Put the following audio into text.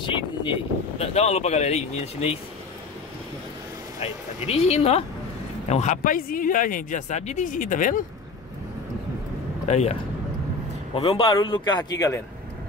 Chinês. Dá uma alô pra galera aí, menino chinês. Aí, tá dirigindo, ó. É um rapazinho já, gente. Já sabe dirigir, tá vendo? Aí, ó. Vamos ver um barulho no carro aqui, galera.